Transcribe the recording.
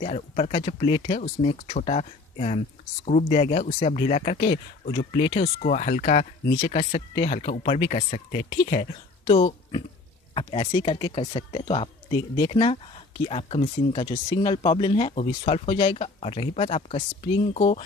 और ऊपर का जो प्लेट है उसमें एक छोटा स्क्रू दिया गया है, उसे आप ढीला करके वो जो प्लेट है उसको हल्का नीचे कर सकते हैं, हल्का ऊपर भी कर सकते हैं, ठीक है। तो आप ऐसे ही करके कर सकते हैं। तो आप देखना कि आपका मशीन का जो सिग्नल प्रॉब्लम है वो भी सॉल्व हो जाएगा। और रही बात आपका स्प्रिंग को